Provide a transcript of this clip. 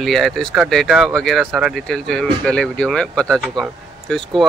लिया है। तो इसका डेटा वगैरह सारा डिटेल जो है मैं पहले वीडियो में बता चुका हूँ। तो इसको